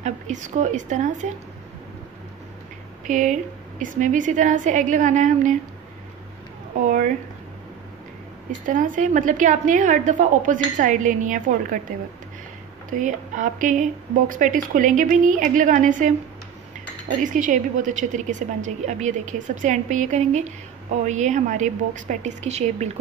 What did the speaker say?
अब इसको इस तरह से, फिर इसमें भी इसी तरह से एग लगाना है हमने, और इस तरह से, मतलब कि आपने हर दफ़ा ऑपोजिट साइड लेनी है फोल्ड करते वक्त। तो ये आपके बॉक्स पैटीज़ खुलेंगे भी नहीं एग लगाने से, और इसकी शेप भी बहुत अच्छे तरीके से बन जाएगी। अब ये देखिए सबसे एंड पे ये करेंगे और ये हमारे बॉक्स पैटीज़ की शेप बिल्कुल।